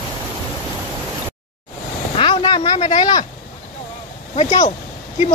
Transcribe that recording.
เอาน้ำมาไม่ได้ล่ะ พระเจ้า